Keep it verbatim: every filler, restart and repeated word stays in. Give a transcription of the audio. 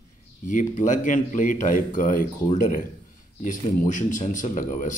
ये plug and play type का एक होल्डर है जिसमें मोशन सेंसर लगा हुआ है।